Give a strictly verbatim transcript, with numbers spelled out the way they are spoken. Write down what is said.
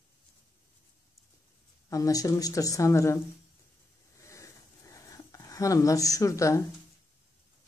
Anlaşılmıştır sanırım. Hanımlar, şurada.